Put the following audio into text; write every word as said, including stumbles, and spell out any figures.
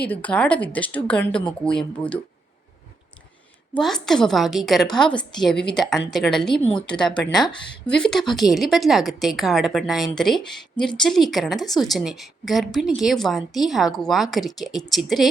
ಇದು ಗಾಢವಿದ್ದಷ್ಟು ಗಂಡು ಮಗು ಎಂಬುದು. ವಾಸ್ತವವಾಗಿ ಗರ್ಭಾವಸ್ಥೆಯ ವಿವಿಧ ಹಂತಗಳಲ್ಲಿ ಮೂತ್ರದ ಬಣ್ಣ ವಿವಿಧ ಬಗೆಯಲ್ಲಿ ಬದಲಾಗುತ್ತೆ. ಗಾಢ ಬಣ್ಣ ಎಂದರೆ ನಿರ್ಜಲೀಕರಣದ ಸೂಚನೆ. ಗರ್ಭಿಣಿಗೆ ವಾಂತಿ ಹಾಗೂ ವಾಕರಿಕೆ ಹೆಚ್ಚಿದ್ದರೆ.